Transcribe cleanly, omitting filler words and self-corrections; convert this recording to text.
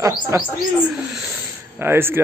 Aí.